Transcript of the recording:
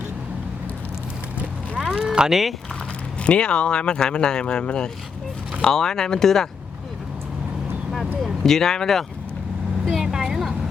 เอานี้ นี่เอาให้มันหายมันนายมันนายเอาให้นายมันตื้อตา ยืนนายมันเด้อ ตื้อตายนั่นเหรอ